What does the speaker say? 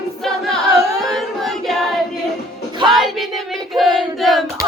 Sana ağır mı geldi? Kalbini mi kırdım?